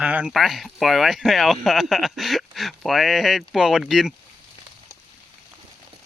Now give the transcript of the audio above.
ไป ปล่อยไว้ไม่เอา ปล่อยให้พวกมันกิน